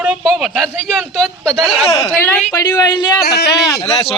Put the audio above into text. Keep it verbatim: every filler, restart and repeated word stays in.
બહુ વધારે થઈ ગયો ને તો જ બધા લાભ થઈ જાય. પડ્યું હોય લે બધા. અલ્યા.